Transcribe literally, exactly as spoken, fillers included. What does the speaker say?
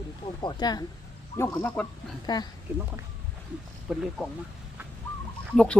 พ่อ จ้ะ ยกขึ้นมาก่อน ค่ะ ขึ้นมาก่อนเพิ่นเรียกกล่องมา ยก